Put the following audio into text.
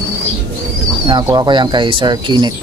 Nakakuha ko yan kay Sir Kinit.